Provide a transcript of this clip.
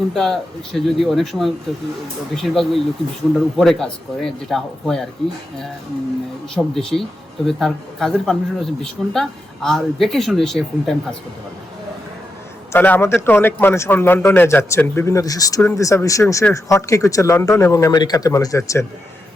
ঘন্টা সে যদি অনেক সময় তো বেশিরভাগ ওই লোক 20 ঘন্টার উপরে কাজ করে, যেটা হয় আর কি সব দেশেই। তবে তার কাজের পারমিশন হচ্ছে 20 ঘন্টা, আর ভ্যাকেশনে সে ফুল টাইম কাজ করতে পারবে। তাহলে আমাদের তো অনেক মানুষ এখন লন্ডনে যাচ্ছেন, বিভিন্ন দেশে স্টুডেন্ট ভিসা, বিশেষ হটকেক হচ্ছে লন্ডন এবং আমেরিকাতে মানুষ যাচ্ছেন।